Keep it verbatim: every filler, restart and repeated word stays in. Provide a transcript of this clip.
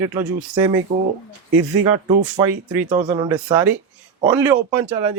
లో చూస్తే మీకు ఈజీగా two five three thousand ఉండే sorry only open challenge.